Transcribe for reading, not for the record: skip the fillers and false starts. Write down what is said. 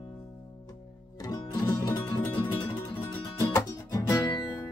(no speech)